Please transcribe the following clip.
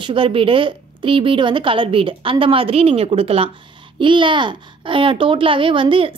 Sugar bead, 3 bead வந்து colour bead, அந்த மாதிரி நீங்கள் கொடுக்கலாம். இல்லை டோட்டலாகவே வந்து.